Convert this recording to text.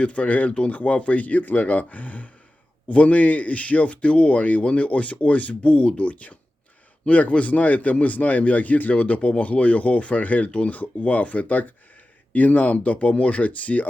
Від Фергельтунгваффе Гітлера, вони ще в теорії, вони ось-ось будуть. Ну, як ви знаєте, ми знаємо, як Гітлеру допомогло його Фергельтунгваффе, так і нам допоможе ці.